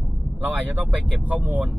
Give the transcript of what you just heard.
เราอาจจะต้องไปเก็บข้อมูล